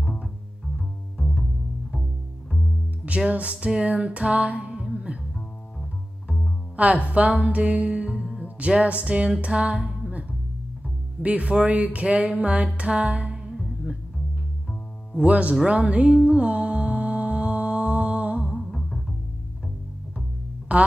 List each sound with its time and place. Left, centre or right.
0.7 s cello: centre
3.3 s music: right
5.3 s double bass: centre
7.1 s music: right
11.2 s music: right
15.1 s music: right
18.7 s music: centre
20.7 s speech: right